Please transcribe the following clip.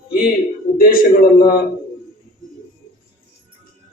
ಈ ಉದ್ದೇಶಗಳನ್ನು.